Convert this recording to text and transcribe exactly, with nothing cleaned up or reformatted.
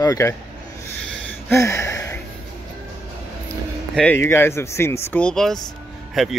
Okay. Hey, you guys have seen School Bus? Have you